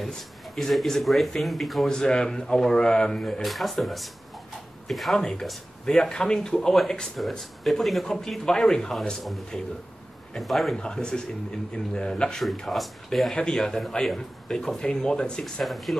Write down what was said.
Is a great thing because our customers, the car makers, they are coming to our experts. They're putting a complete wiring harness on the table. And wiring harnesses in luxury cars, they are heavier than I am. They contain more than 6-7 kilos.